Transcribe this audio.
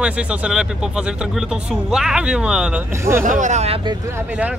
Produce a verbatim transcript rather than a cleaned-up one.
Como é que vocês estão? Serelepe, povo fazer tranquilo, tão suave, mano. Pô, na moral, é a abertura, a melhor.